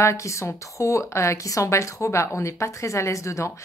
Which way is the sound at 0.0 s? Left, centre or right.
Left.